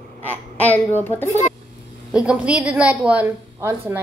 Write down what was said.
And we'll put the food. We completed night one, on to night.